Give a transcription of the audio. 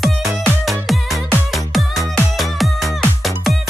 Do you remember?